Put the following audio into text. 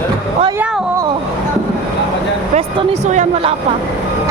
Oh, yeah, oo. Pwesto ni Suyan wala pa.